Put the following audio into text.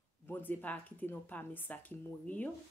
Bondye pa kite nou pami sa ki mouri yo.